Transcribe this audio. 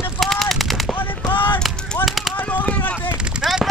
5, 1 and 5, 1 and 5 only, I think.